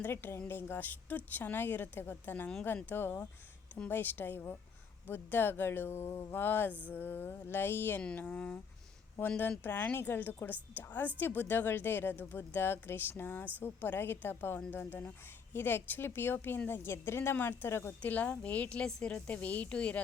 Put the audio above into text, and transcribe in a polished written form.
ಅಂದರೆ ಟ್ರೆಂಡಿಂಗ್ ಅಷ್ಟು ಚೆನ್ನಾಗಿರುತ್ತೆ ಗೊತ್ತಾ? ನನಗಂತೂ ತುಂಬ ಇಷ್ಟ ಇವು. ಬುದ್ಧಗಳು, ವಾಸ್, ಲಯನ್, ಒಂದೊಂದು ಪ್ರಾಣಿಗಳದ್ದು ಕೂಡ ಜಾಸ್ತಿ ಬುದ್ಧಗಳದ್ದೇ ಇರೋದು. ಬುದ್ಧ, ಕೃಷ್ಣ ಸೂಪರಾಗಿತ್ತಪ್ಪ ಒಂದೊಂದೂ. ಇದು ಆ್ಯಕ್ಚುಲಿ POPಯಿಂದ ಎದ್ರಿಂದ ಮಾಡ್ತಾರೋ ಗೊತ್ತಿಲ್ಲ, ವೆಯ್ಟ್ಲೆಸ್ ಇರುತ್ತೆ, ವೆಯ್ಟು ಇರಲ್ಲ.